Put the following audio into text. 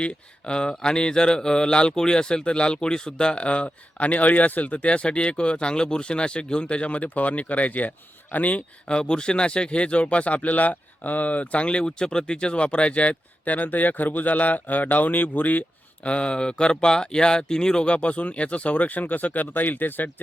आणि जर लाल कोळी असेल तर लाल कोळीसुद्धा आणि अळी असेल तर त्यासाठी एक चांगलं बुरशीनाशक घेऊन त्याच्यामध्ये फवारणी करायची आहे. आणि बुरशीनाशक हे जवळपास आपल्याला चांगले उच्च प्रतीचेच वापरायचे आहेत. त्यानंतर या खरबुजाला डावणी, भुरी, करपा या तिन्ही रोगापासून याचं संरक्षण कसं करता येईल त्यासाठी.